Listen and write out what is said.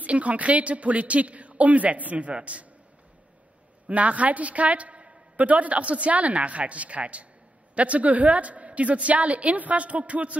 In konkrete Politik umsetzen wird. Nachhaltigkeit bedeutet auch soziale Nachhaltigkeit. Dazu gehört, die soziale Infrastruktur zu